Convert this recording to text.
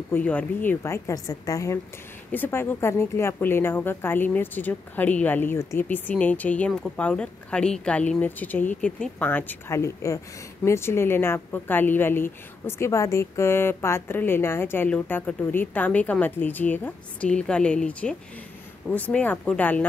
कोई और भी ये उपाय कर सकता है। इस उपाय को करने के लिए आपको लेना होगा काली मिर्च, जो खड़ी वाली होती है, पिसी नहीं चाहिए हमको पाउडर, खड़ी काली मिर्च चाहिए। कितनी? 5 खाली मिर्च ले लेना आपको काली वाली। उसके बाद एक पात्र लेना है, चाहे लोटा कटोरी, तांबे का मत लीजिएगा, स्टील का ले लीजिए। उसमें आपको डालना।